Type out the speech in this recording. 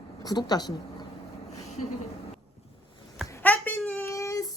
구독자시니까. Happiness!